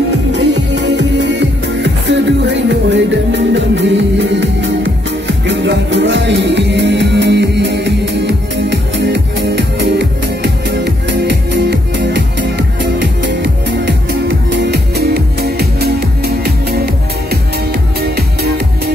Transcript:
Sa du hei ngooh hei dem donhi. Kynrad u rai i.